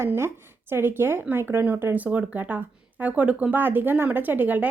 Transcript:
തന്നെ ചെടിക്ക് micro nutrients കൊടുക്കുക കേട്ടോ. അത് കൊടുക്കുമ്പോൾ അധികം നമ്മുടെ ചെടികളുടെ